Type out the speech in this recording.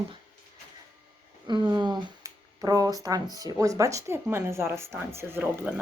Про станцію. Ось, бачите, як в мене зараз станція зроблена.